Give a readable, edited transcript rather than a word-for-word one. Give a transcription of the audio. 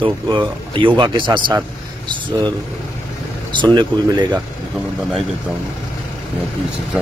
तो योगा के साथ साथ सुनने को भी मिलेगा। बिल्कुल, मैं बधाई देता हूँ यहाँ की शिक्षा।